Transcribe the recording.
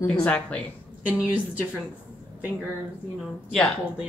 Exactly. And use the different fingers, you know, to hold the